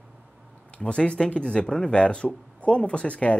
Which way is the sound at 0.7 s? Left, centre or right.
Left.